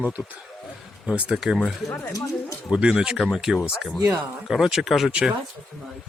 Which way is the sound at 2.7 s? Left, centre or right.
Right.